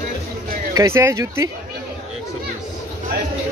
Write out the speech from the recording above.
कैसे है जूती? 120।